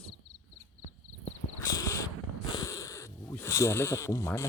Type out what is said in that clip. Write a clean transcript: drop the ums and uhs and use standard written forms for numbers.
โอ้ย สุดยอดเลยครับผม หมานนะ